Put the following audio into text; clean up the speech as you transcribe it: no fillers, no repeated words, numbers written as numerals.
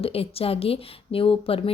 ಹೆಚ್ಚಾಗಿ ನೀವು.